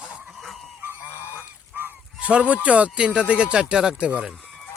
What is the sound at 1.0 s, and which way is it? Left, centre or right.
Goose, left.